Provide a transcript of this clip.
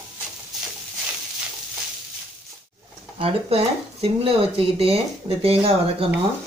அடுப்பை சிம்மில் வச்சுக்கிட்டு இந்த தேங்காய் வதக்கணும்.